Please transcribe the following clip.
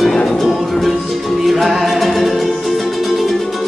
Water is clear as.